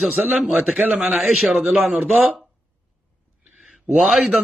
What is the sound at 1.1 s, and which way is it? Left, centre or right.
Speech, centre.